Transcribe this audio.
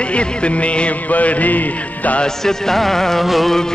इतनी बड़ी दास्तां हो।